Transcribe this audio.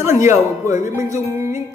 Rất là nhiều, bởi vì mình dùng những.